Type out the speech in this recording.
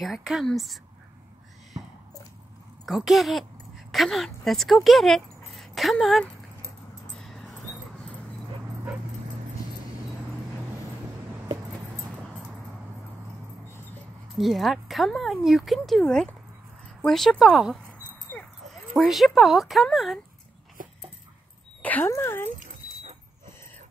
Here it comes. Go get it. Come on, let's go get it. Come on. Yeah, come on, you can do it. Where's your ball? Where's your ball? Come on. Come on.